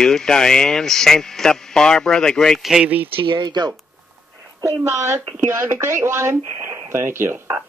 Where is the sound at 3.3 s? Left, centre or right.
Right.